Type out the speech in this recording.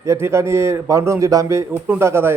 या ठिकाणी पांडुरंगजी डांबे उपटून टाकत आहेत.